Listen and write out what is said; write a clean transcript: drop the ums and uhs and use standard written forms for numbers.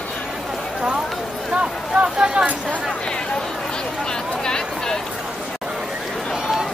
走。